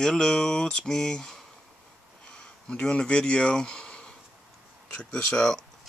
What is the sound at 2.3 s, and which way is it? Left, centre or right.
Speech, centre.